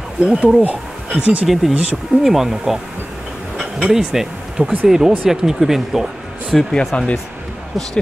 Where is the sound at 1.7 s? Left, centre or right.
Right.